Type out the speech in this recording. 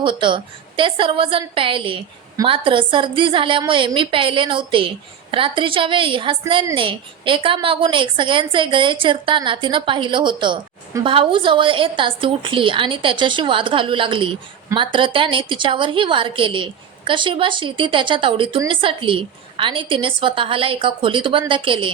होतं. ते सर्वजण प्यायले. मात्र सर्दी झाल्यामुळे मी प्यायले नव्हते. रात्रीच्या वेळी हसनैनने एकामागून एक सगळ्यांचे गळे चिरताना तिनं पाहिलं होतं. भाऊ जवळ येताच ती उठली आणि त्याच्याशी वाद घालू लागली. मात्र त्याने तिच्यावरही वार केले. कशीबशी ती त्याच्या तावडीतून निसटली आणि तिने स्वतःला एका खोलीत बंद केले.